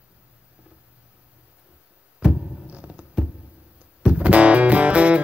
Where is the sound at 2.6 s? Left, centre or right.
Right.